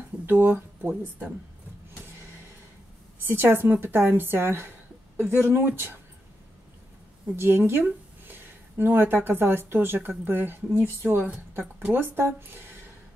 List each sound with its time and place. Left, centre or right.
0.3 s speech: right
3.3 s a woman's voice: right
7.3 s speech: right
11.2 s a woman's voice: right
11.9 s speech: right